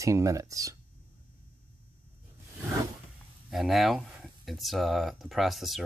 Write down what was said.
Minutes. And now it's the processor.